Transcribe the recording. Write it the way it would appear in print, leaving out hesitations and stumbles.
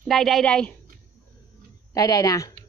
Đây đây đây. Đây đây nè.